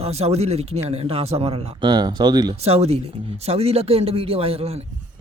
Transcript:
സൗദിയിലിരിക്കുന്നതാണ് എന്റെ ആസാമാരെല്ലാം. സൗദിയിലൊക്കെ എന്റെ വീഡിയോ വൈറലാണ്.